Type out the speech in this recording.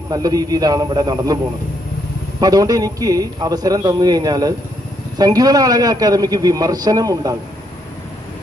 നല്ല രീതിയിലാണ് ഇവിടെ നടന്നു പോകുന്നത്. അപ്പൊ അതുകൊണ്ട് എനിക്ക് അവസരം തന്നു കഴിഞ്ഞാൽ സംഗീത നാടക അക്കാദമിക്ക് വിമർശനം ഉണ്ടാകും.